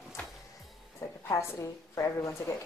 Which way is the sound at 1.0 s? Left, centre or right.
Left.